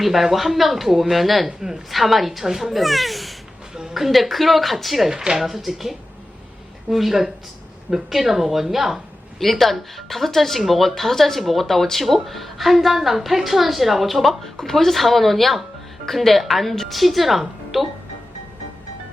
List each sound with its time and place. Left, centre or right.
0.0 s speech: centre
1.5 s speech: centre
1.9 s a woman's voice: centre
9.4 s speech: centre